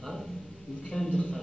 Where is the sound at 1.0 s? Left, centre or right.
Centre.